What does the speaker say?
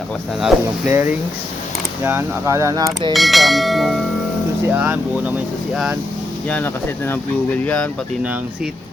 Aklas na natin yung flarings. Yan, akala natin sa mismong susian, buo naman yung susian. Yan, nakaset na ng fuel yan, pati ng seat.